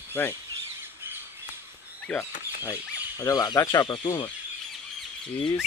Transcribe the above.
Vem. Aqui, ó. Aí. Olha lá. Dá tchau pra turma. Isso.